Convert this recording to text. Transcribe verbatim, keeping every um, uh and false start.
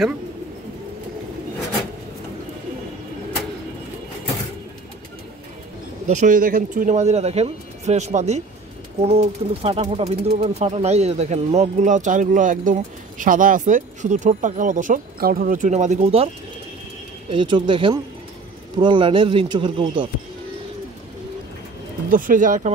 দর্শক এই দেখেন চুইনা মাদিরা দেখেন, ফ্রেশ মাদি, কোনো কিন্তু ফাটা ফোটা বিন্দু পরিমাণ ফাটা নাই। এই যে দেখেন নখগুলো চারগুলো একদম সাদা আছে, শুধু ঠোঁটটা কালো দর্শক, কালো ঠোঁটের চুইনা মাদি কবুতর। এই যে চোখ দেখেন, পুরান লাইনের রিং চোখের কবুতর। দর্শক যারা একটা।